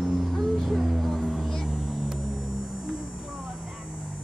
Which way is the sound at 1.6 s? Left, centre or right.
Right.